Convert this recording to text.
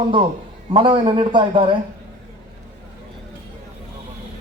ಒಂದು ಮನವಿಯನ್ನು ನೀಡ್ತಾ ಇದ್ದಾರೆ.